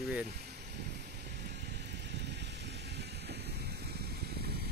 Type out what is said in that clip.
เวณ